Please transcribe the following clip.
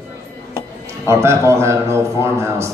Our papaw had an old farmhouse.